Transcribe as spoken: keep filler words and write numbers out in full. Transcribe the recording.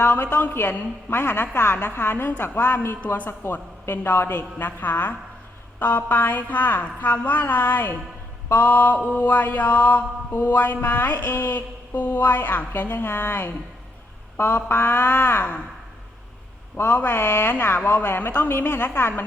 เราไม่ต้องเขียนไม้หันอากาศนะคะ เนื่องจากว่ามีตัวสะกดเป็นดอเด็กนะคะ ต่อไปค่ะคำว่าอะไร ปออวยอ ป่วยไม้เอก ป่วยอ่ะเขียนยังไง ปอปา วอแหวนอ่ะวอแหวนไม่ต้องมีไม้หันอากาศเหมือน